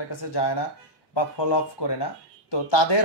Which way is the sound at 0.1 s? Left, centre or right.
Left.